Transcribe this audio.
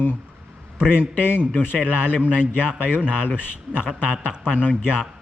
Printing doon sa ilalim ng jack, ayun, halos nakatatakpan ng jack.